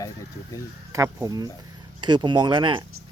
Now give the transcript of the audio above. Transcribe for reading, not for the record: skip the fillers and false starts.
ในจุดนี้ ครับผม คือผมมองแล้วน่ะ